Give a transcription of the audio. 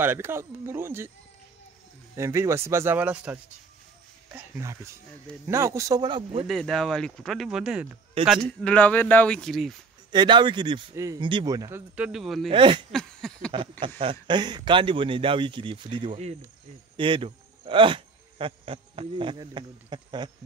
Alabika bulungi. Enviiri wasiba z'abalasita kiki? Nabiri. Naakusobola gwe. Edo edha waliku todhibona edo? Kati dhulaba edha Wycliffe. Edha Wycliffe? Ndibona. Todhibona edo? Kandibona edha Wycliffe dhiriwa? Edo. Edo. Dhiri nga dhino dhiti.